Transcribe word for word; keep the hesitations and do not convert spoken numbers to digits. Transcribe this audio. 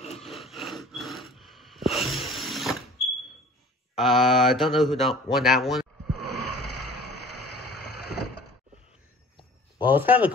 Uh, I don't know who won that one. Well, it's kind of a